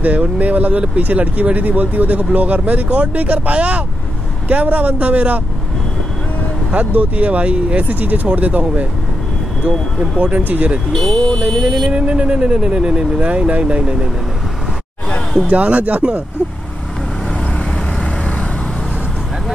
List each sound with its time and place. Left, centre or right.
0.0 s speech: right
6.7 s speech: right
10.3 s speech: right
10.9 s speech: centre
11.9 s speech: right
15.5 s speech: right